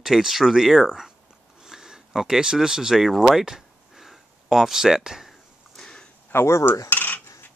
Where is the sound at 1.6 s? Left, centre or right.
Centre.